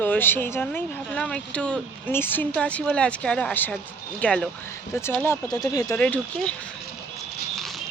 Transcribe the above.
তো সেই জন্যই ভাবলাম একটু নিশ্চিন্ত আছি বলে আজকে আরও আসা গেল। তো চলো আপাতত ভেতরে ঢুকে।